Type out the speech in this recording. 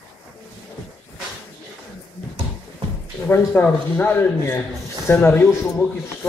Proszę Państwa, oryginalnie w scenariuszu Muchy w